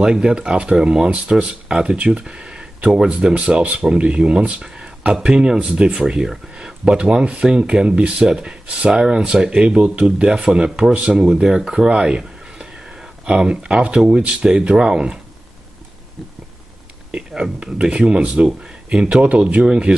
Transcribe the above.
Like that after a monstrous attitude towards themselves from the humans? Opinions differ here. But one thing can be said: sirens are able to deafen a person with their cry, after which they drown. The humans do. In total, during his